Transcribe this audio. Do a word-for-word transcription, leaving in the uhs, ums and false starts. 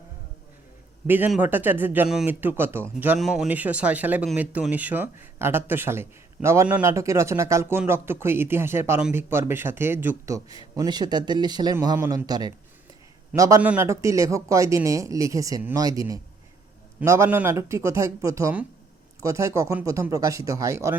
বিজন ভট্টাচার্যের জন্ম মৃত্যু কত? জন্ম উনিশশো ছয় সালে এবং মৃত্যু উনিশশো আটাত্তর সালে। নবান্ন নাটকের রচনাকাল কোন রক্তক্ষয়ী ইতিহাসের প্রারম্ভিক পর্বের সাথে যুক্ত? উনিশশো তেতাল্লিশ সালের মহামন্বন্তরের। নবান্ন নাটকটি লেখক কয় দিনে লিখেছেন? নয় দিনে। নবান্ন নাটকটি কোথায় প্রথম কোথায় কখন প্রথম প্রকাশিত হয়?